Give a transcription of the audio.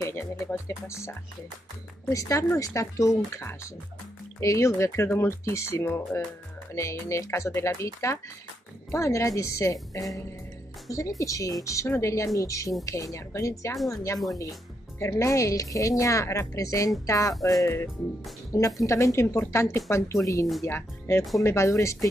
Kenya nelle volte passate. Quest'anno è stato un caso e io credo moltissimo nel caso della vita. Poi Andrea disse, cosa ne dici? Ci sono degli amici in Kenya, organizziamo, andiamo lì. Per me il Kenya rappresenta un appuntamento importante quanto l'India, come valore spirituale.